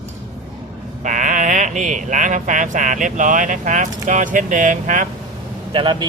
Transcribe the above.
ฝานะฮะนี่ล้างทำความสะอาดเรียบร้อยนะครับ ก็เช่นเดิมครับ จระบี